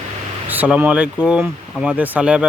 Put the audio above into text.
আসসালামু আলাইকুম। আমাদের সালেহা।